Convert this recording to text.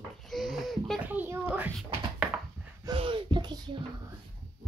Look at you. Look at you.